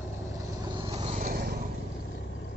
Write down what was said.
(no speech)